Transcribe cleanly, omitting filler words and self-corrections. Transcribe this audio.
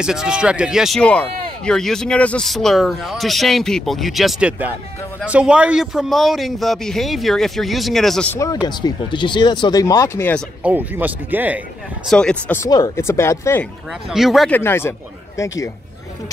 It's destructive. Yes, you are. You're using it as a slur to shame people. You just did that. So why are you promoting the behavior if you're using it as a slur against people? Did you see that? So they mock me as, oh, you must be gay. So it's a slur. It's a bad thing. You recognize it. Thank you.